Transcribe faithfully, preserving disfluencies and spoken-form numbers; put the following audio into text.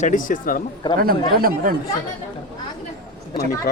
Studies చేస్తున్నారమ్మా? రండి రండి రండి. మీ.